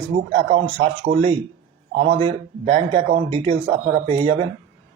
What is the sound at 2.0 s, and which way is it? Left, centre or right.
Speech, right.